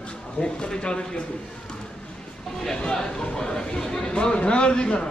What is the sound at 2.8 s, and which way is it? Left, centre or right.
Chatter, centre.